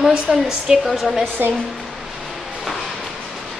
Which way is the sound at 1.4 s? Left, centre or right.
Right.